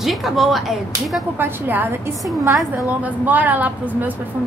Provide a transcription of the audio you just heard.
Dica boa é dica compartilhada e sem mais delongas, bora lá pros meus perfumes.